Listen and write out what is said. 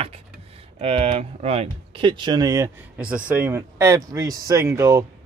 Right, kitchen here is the same in every single